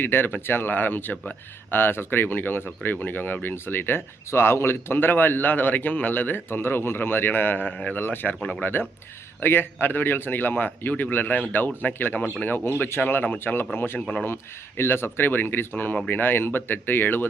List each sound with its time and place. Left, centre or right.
0.0 s speech: left
1.7 s speech: left
8.4 s speech: centre
9.4 s speech: left